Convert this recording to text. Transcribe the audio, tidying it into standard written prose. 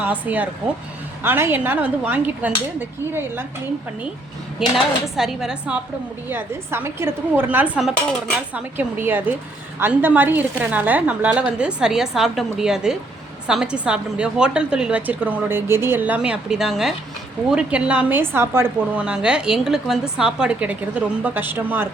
ஆசையாக இருக்கும். ஆனால் என்னால் வந்து வாங்கிட்டு வந்து இந்த கீரையெல்லாம் க்ளீன் பண்ணி என்னால் வந்து சரிவர சாப்பிட முடியாது. சமைக்கிறதுக்கும் ஒரு நாள் சமைப்போம், ஒரு நாள் சமைக்க முடியாது. அந்த மாதிரி இருக்கிறனால நம்மளால் வந்து சரியாக சாப்பிட முடியாது, சமைச்சு சாப்பிட முடியாது. ஹோட்டல் தொழில் வச்சுருக்கிறவங்களுடைய கெதி எல்லாமே அப்படி தாங்க. ஊருக்கு எல்லாமே சாப்பாடு போடுவோம் நாங்கள். எங்களுக்கு வந்து சாப்பாடு கிடைக்கிறது ரொம்ப கஷ்டமாக இருக்கும்.